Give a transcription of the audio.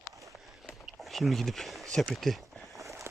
Şimdi gidip sepeti.